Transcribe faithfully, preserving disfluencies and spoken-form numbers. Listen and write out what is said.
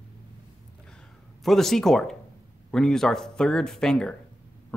For the C chord, we're gonna use our third finger.